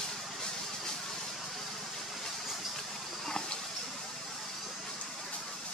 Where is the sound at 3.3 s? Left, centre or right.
Centre.